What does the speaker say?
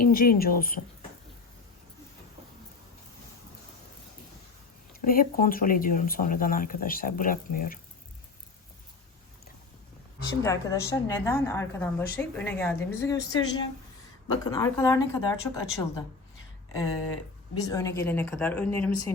İnce ince olsun. Ve hep kontrol ediyorum sonradan arkadaşlar, bırakmıyorum. Şimdi arkadaşlar neden arkadan başlayıp öne geldiğimizi göstereceğim. Bakın arkalar ne kadar çok açıldı. Biz öne gelene kadar önlerimiz